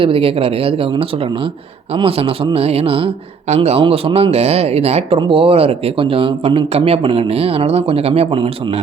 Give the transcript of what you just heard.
சேதுபதி கேட்குறாரு. அதுக்கு அவங்க என்ன சொல்கிறாங்கன்னா, ஆமாம் சார் நான் சொன்னேன், ஏன்னா அங்கே அவங்க சொன்னாங்க இந்த ஆக்ட் ரொம்ப ஓவராக இருக்குது, கொஞ்சம் கம்மியாக பண்ணுங்கன்னு, அதனால தான் கொஞ்சம் கம்மியாக பண்ணுங்கன்னு சொன்னேன்.